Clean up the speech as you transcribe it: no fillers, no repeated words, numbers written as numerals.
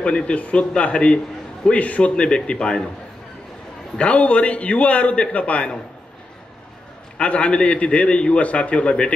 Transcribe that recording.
पनि त्यो सोद्धाखेरि कोही सोध्ने व्यक्ति पाएनौँ। गाउँभरि युवाहरू देख्न पाएनौँ। आज हामीले यति धेरै युवा साथीहरूलाई भेटे।